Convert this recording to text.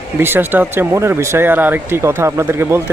বিশ্বাসটা হচ্ছে মনের বিষয়। আর আরেকটি কথা আপনাদেরকে বলতে